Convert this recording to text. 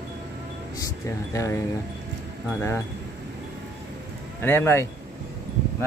Trời ơi, anh em đây.